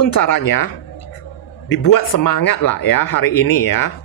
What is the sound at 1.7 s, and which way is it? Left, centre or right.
Speech, left.